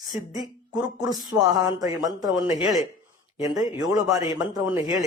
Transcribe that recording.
ಸಿದ್ಧಿ ಕುರು ಕುರು ಸ್ವಾಹ ಅಂತ ಈ ಮಂತ್ರವನ್ನು ಹೇಳಿ ಎಂದರೆ 7 ಬಾರಿ ಈ ಮಂತ್ರವನ್ನು ಹೇಳಿ.